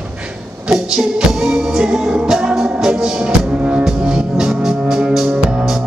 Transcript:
But you can't tell power that she don't give you.